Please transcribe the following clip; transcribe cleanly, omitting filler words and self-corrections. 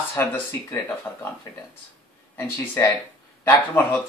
Asked her the secret of her confidence. And she said, Dr. Malhotra,